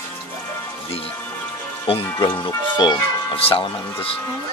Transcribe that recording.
The ungrown up form of salamanders.